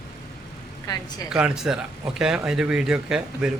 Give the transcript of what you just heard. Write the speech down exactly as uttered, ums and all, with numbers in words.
കാണിച്ചു തരാം. കാണിച്ചു തരാം. ഓക്കെ, അതിന്റെ വീഡിയോ ഒക്കെ വരും.